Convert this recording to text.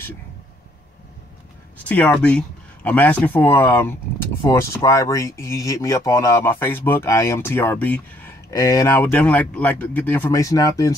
It's TRB. I'm asking for a subscriber. He hit me up on my Facebook. I am TRB, and I would definitely like to get the information out there and